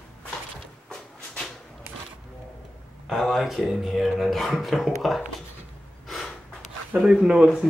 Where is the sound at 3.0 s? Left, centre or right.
Centre.